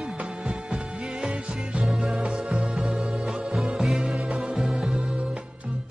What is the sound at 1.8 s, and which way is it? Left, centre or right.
Music, centre.